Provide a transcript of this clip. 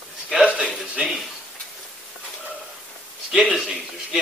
Disgusting disease. Skin disease. Their skin.